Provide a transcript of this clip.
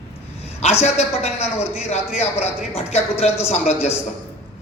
अशा त्या पटांगणांवरती रात्री अपरात्री भटक्या कुत्र्यांचं साम्राज्य असतं.